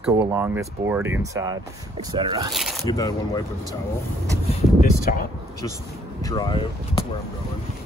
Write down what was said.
Go along this board inside, etc. Give that one wipe with the towel. This top? Just dry where I'm going.